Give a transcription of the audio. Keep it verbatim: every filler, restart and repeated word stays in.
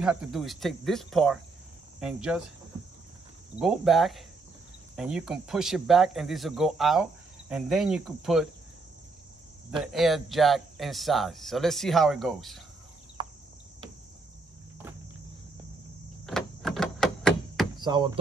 You have to do is take this part and just go back, and you can push it back, and this will go out, and then you can put the air jack inside. So let's see how it goes. So our